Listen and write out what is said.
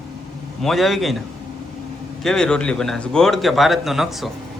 મોજ આવી ગઈ ને? કેવી રોટલી બનાવે છે, ગોળ કે ભારતનો નકશો?